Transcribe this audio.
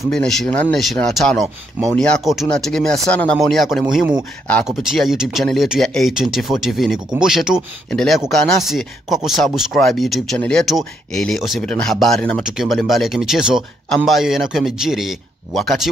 2024-25. Maoni yako tunategemea sana na maoni yako ni muhimu kupitia YouTube channel yetu ya A24 TV. Nikukumbushe tu, endelea kukaa nasi kwa kusubscribe YouTube channel yetu ili usipitwe na habari na matukio mbalimbali ya kimichezo ambayo yanakuwa yamejiri wakati.